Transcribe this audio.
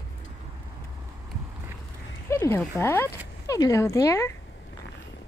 Hello, bud. Hello there.